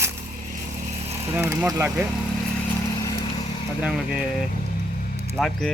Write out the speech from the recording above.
இதுதான் remote lock. பார்த்தீங்கன்னா உங்களுக்கு லாக்கு.